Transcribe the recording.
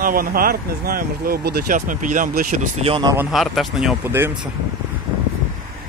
Авангард, не знаю, можливо, буде час, ми підійдемо ближче до стадіону Авангард, теж на нього подивимося.